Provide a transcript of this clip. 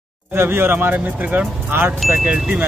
अभी और हमारे मित्रगण आर्ट फैकल्टी में।